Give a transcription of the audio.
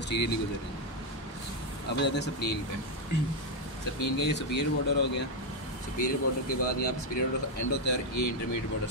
Posteriorly गुजर रही हैं। अब जाते हैं स्प्लीन पे। स्प्लीन का ये सुपीरियर बॉर्डर हो गया। सुपीरियर बॉर्डर के बाद यहाँ पे superior border and होता है और ये इंटरमीडिएट बॉर्डर।